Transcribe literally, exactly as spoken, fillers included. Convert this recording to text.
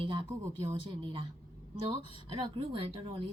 ကကိုကိုပြောချင်နေတာနော်အဲ့တော့ group oneတော်တော်လေး။